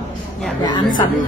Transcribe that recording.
Dạ, anh sẵn.